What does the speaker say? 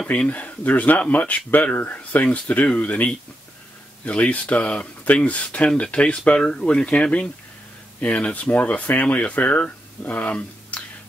Camping, there's not much better things to do than eat. At least things tend to taste better when you're camping, and it's more of a family affair.